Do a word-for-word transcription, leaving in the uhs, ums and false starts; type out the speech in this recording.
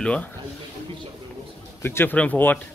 Picture frame for what?